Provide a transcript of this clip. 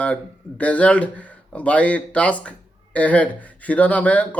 Dazzled by task ahead শিরোনামে।